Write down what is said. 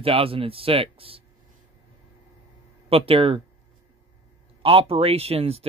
2006. But their operations,